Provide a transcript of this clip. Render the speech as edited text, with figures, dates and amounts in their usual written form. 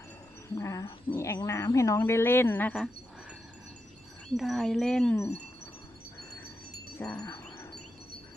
มีแอ่งน้ำให้น้องได้เล่นนะคะ ได้เล่น จ้ะ